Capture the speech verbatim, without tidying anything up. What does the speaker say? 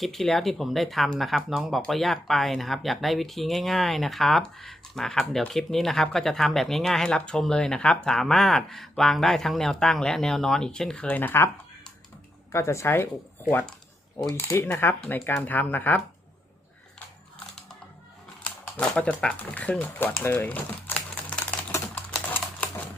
คลิปที่แล้วที่ผมได้ทำนะครับ น้องบอกว่ายากไปนะครับ อยากได้วิธีง่าย ๆนะครับ มาครับเดี๋ยวคลิปนี้นะครับ ก็จะทำแบบง่ายๆให้รับชมเลยนะครับ สามารถวางได้ทั้งแนวตั้งและแนวนอนอีกเช่นเคยนะครับ ก็จะใช้ขวดโออิชินะครับในการทำนะครับ เราก็จะตัดครึ่งขวดเลย